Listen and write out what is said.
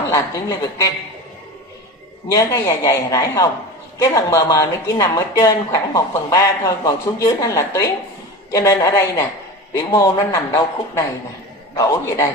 Là tuyến Lieberkühn. Nhớ cái dạ dày hồi nãy không? Cái phần mờ mờ nó chỉ nằm ở trên khoảng 1/3 thôi, còn xuống dưới nó là tuyến. Cho nên ở đây nè, biểu mô nó nằm đâu khúc này nè, đổ về đây.